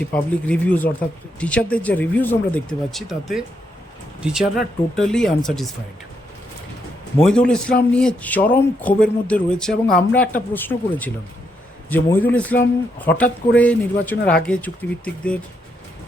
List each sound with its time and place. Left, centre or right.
0.0 s a man's voice: centre
7.2 s a man's voice: centre